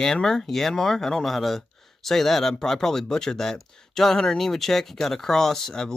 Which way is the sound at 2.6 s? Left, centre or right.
Centre.